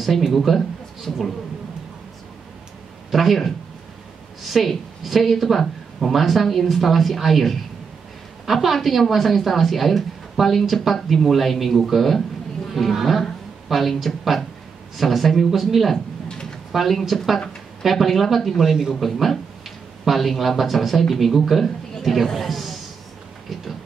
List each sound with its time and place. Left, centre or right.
0.3 s a man's voice: centre
3.1 s a woman's voice: centre
16.3 s a sound: centre
16.7 s a woman's voice: centre